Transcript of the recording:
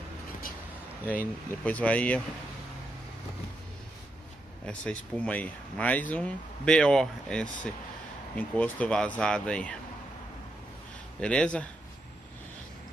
E aí depois vai essa espuma aí. Mais um BO, esse encosto vazado aí. Beleza?